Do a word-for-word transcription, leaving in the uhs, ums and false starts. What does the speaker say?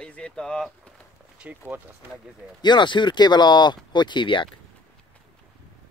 Izét a csikót, azt meg izét. Jön a szürkével a... hogy hívják?